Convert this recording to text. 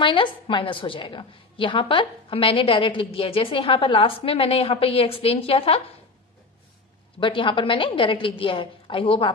Minus minus हो जाएगा। यहाँ पर मैंने डायरेक्ट लिख दिया है, जैसे यहाँ पर लास्ट में मैंने यहाँ पर ये एक्सप्लेन किया था, बट यहाँ पर मैंने डायरेक्ट लिख दिया है। I hope आप।